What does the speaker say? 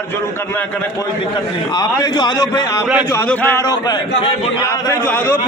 जुर्म करना है करे, कोई दिक्कत नहीं। आप पे जो आरोप है, आप पे जो आरोप है, आप पे जो आरोप।